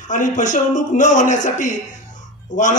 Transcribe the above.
आणि फसवणूक न होण्यासाठी वाहना.